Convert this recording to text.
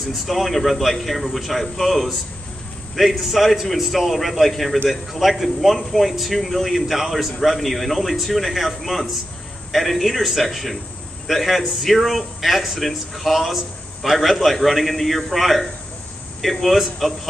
Installing a red light camera, which I oppose, they decided to install a red light camera that collected $1.2 million in revenue in only 2.5 months at an intersection that had zero accidents caused by red light running in the year prior. It was a